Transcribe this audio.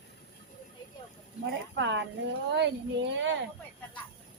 บ่ได้ฝานเลยนี่เด้ ไปตลาด